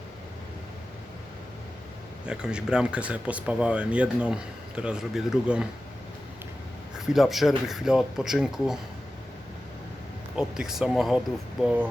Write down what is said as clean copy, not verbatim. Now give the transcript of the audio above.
Jakąś bramkę sobie pospawałem jedną, teraz robię drugą. Chwila przerwy, chwila odpoczynku od tych samochodów, bo